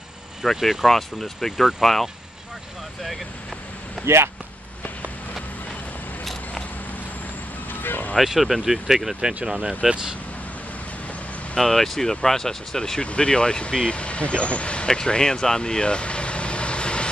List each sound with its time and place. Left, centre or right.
0.4 s speech: centre
4.0 s speech: centre
7.8 s speech: left
8.2 s speech: centre
9.5 s speech: right
11.5 s speech: centre
13.0 s speech: left
15.0 s vehicle: centre